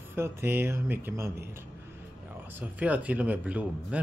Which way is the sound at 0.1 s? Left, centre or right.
Right.